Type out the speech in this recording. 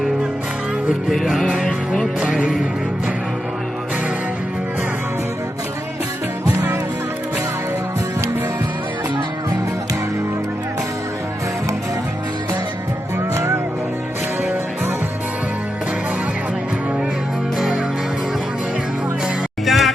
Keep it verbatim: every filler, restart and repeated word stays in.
คนใจร้ายขอไป จาก